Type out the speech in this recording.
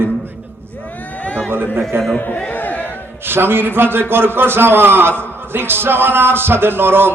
কথা বলেন না কেন? স্বামীর পাশে কর্কশ আওয়াজ, রিক্সাওয়ালার সাথে নরম।